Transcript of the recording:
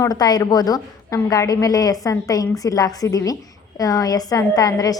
ನೋಡ್ತಾ ಇರ್ಬೋದು, ನಮ್ಮ ಗಾಡಿ ಮೇಲೆ ಎಸ್ ಅಂತ ಹಿಂಗೆ ಸಿಲ್ ಹಾಕ್ಸಿದೀವಿ. ಎಸ್ ಅಂತ ಅಂದರೆ.